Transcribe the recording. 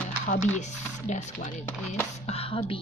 Hobbies, that's what it is, a hobby.